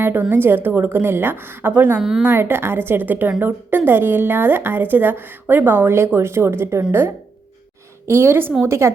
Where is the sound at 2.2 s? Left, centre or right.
Right.